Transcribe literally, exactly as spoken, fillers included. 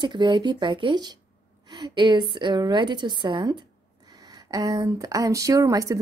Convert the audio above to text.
V I P package is ready to send, and I am sure my students.